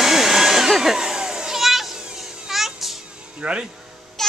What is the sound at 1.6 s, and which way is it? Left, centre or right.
Children playing, centre.